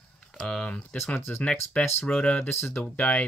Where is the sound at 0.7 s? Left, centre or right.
Left.